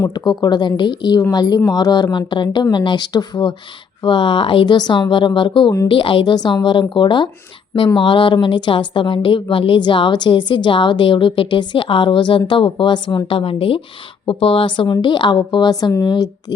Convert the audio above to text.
ముట్టుకోకూడదండి. ఇవి మళ్ళీ మారువారం అంటారంటే నెక్స్ట్ ఐదో సోమవారం వరకు ఉండి ఐదో సోమవారం కూడా మేము మారువారం అని చేస్తామండి. మళ్ళీ జావ చేసి జావ దేవుడికి పెట్టేసి ఆ రోజంతా ఉపవాసం ఉంటామండి. ఉపవాసం ఉండి ఆ ఉపవాసం.